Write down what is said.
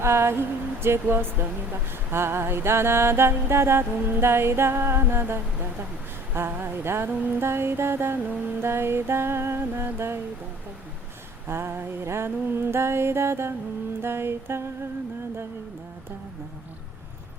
A idzie głos do nieba. Aj da na daj da da dum daj da na daj da da. Aj da dum daj da da dum daj da na daj da da. Aj da dum daj da da dum daj da na daj da da na.